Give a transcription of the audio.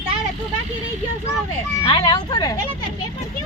તારે તું બાકી રહી ગયો છો હવે. હાલ આવ થોડે. પેલા તાર પેપર કેવું?